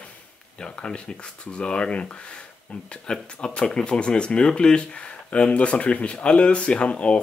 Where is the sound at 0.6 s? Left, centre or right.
Left.